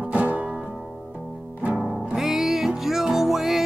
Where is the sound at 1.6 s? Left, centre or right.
Right.